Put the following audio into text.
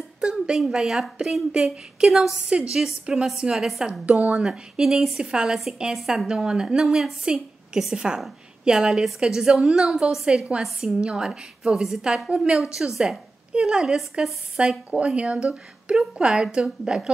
Também vai aprender que não se diz para uma senhora essa dona e nem se fala assim, essa dona. Não é assim que se fala. E a Lalesca diz, eu não vou sair com a senhora, vou visitar o meu tio Zé. E Lalesca sai correndo para o quarto da